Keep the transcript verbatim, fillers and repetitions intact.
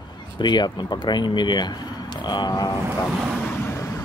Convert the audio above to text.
Приятно, по крайней мере, а, там.